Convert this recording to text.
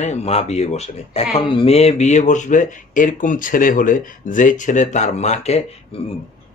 মা বিয়ে বসেনি, এখন মেয়ে বিয়ে বসবে এরকম ছেলে হলে যে ছেলে তার মাকে।